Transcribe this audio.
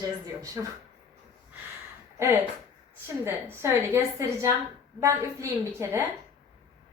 Diyormuşum. Evet. Şimdi şöyle göstereceğim. Ben üfleyeyim bir kere.